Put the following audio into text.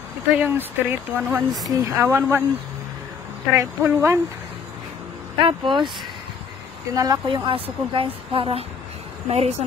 Ito yung street 11C, 11111. Tapos, dinala ko yung aso ko, guys, para may reason.